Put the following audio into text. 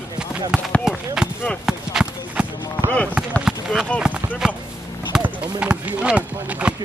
4. Good. Good. Good. Hold it. 3 more. Good.